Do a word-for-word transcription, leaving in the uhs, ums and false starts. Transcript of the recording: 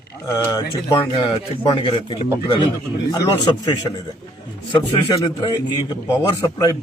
ಚಿಕ್ಕಬಾಣ ಚಿಕ್ಕಬಾಣಗೆರೆ ಅಂತ ಇಲ್ಲಿ ಪಕ್ಕದಲ್ಲಿ, ಅಲ್ಲೊಂದು ಸಬ್ಸ್ಟೇಷನ್ ಇದೆ. ಸಬ್ಸ್ಟೇಷನ್ ಇದ್ರೆ ಈಗ ಪವರ್ ಸಪ್ಲೈ.